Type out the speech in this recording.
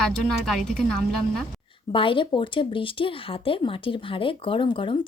তার জন্য আর গাড়ি থেকে নামলাম না। বাইরে পড়ছে বৃষ্টির, হাতে মাটির ভাঁড়ে গরম গরম।